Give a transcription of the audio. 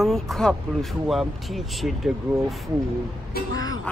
Young couples who I'm teaching to grow food. Wow.